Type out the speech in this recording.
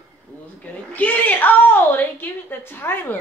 Who's gonna get it? Oh, they give it to Tyler.